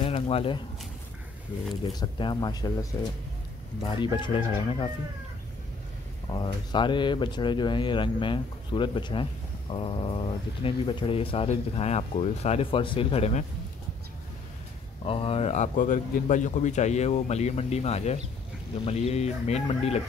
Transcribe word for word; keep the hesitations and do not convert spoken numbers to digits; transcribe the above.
रंग वाले, ये देख सकते हैं आप, माशाल्लाह से भारी बछड़े खड़े हैं काफ़ी। और सारे बछड़े जो हैं ये रंग में खूबसूरत बछड़े हैं। और जितने भी बछड़े ये सारे दिखाएं आपको, ये सारे फॉर सेल खड़े हैं। और आपको अगर जिन भाइयों को भी चाहिए वो मलीर मंडी में आ जाए, जो मलीर मेन मंडी लगती।